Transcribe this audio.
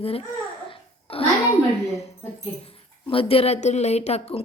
ನಾನೇನು ಮಾಡಲಿ ಅದಕ್ಕೆ? ಮಧ್ಯರಾತ್ರಿ ಲೈಟ್ ಹಾಕೊಂಡು.